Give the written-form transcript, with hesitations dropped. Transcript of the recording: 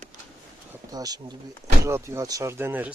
Hatta şimdi bir radyo açar deneriz.